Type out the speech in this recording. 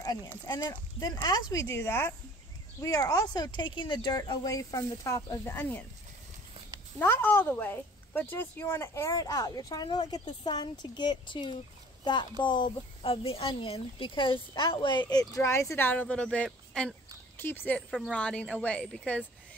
Onions. And then as we do that, we are also taking the dirt away from the top of the onion. Not all the way, but just you want to air it out. You're trying to get the sun to get to that bulb of the onion, because that way it dries it out a little bit and keeps it from rotting away. Because